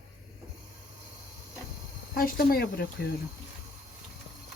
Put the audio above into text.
Haşlamaya bırakıyorum.